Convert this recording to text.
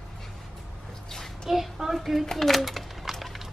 Get all good.